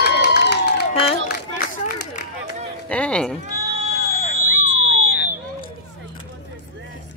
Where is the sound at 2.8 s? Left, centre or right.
Centre.